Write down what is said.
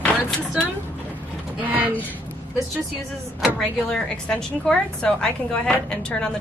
Cord system, and this just uses a regular extension cord, so I can go ahead and turn on the